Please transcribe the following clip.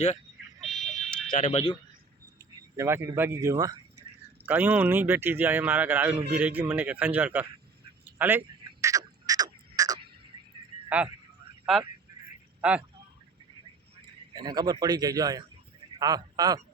છે ચારે બાજુ. એટલે વાછડી ભાગી ગયો. માં કયું નહીં બેઠી ત્યાં, એ મારા ઘરે આવીને ઊભી રહી ગઈ. મને કે ખંજવાળ કર. હાલે, હા હા હા, એને ખબર પડી ગઈ. જો અહીંયા, હા હા.